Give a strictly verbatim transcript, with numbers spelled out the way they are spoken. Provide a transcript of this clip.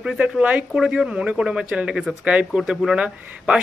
Please একটু like করে দিও, আর মনে করে আমার চ্যানেলটাকে সাবস্ক্রাইব করতে ভুলো না। পাশে।